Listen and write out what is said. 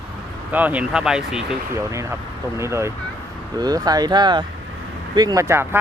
ก็เห็นผ้าใบสีเขียวๆนี่นะครับ ตรงนี้เลย หรือใครถ้า วิ่งมาจากท่า